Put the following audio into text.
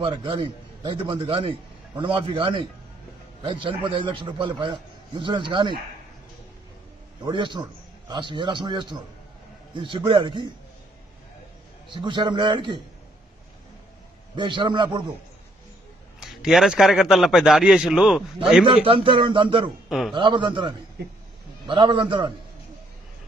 వారికి కానీ, రైతు బంధు కానీ, రుణమాఫీ కానీ, రైతు చనిపోతే 5 లక్షల రూపాయలు పైన ఇన్సూరెన్స్ కానీ ఎవడు చేస్తున్నాడు? రాష్ట్రం ఏ రాష్ట్రంలో చేస్తున్నాడు? ఇది సిగ్గులేడికి, సిగ్గు శరం లేడికి, బేశరం నా కొడుకు. టీఆర్ఎస్ కార్యకర్తలపై దాడి చేసిళ్ళు. తంతరు తంతరు, బరాబర్ తంతరు అని, బరాబర్ తంతరు అని.